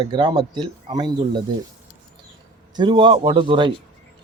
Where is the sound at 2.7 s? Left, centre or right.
Centre.